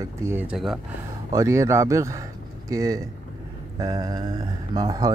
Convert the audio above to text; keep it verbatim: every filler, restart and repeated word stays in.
लगती है ये जगह। और ये राबिग के माहौल।